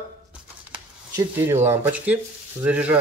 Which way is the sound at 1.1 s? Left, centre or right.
Centre.